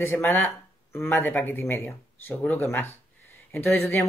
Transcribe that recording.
De semana más de paquete y medio, seguro que más. Entonces yo tenía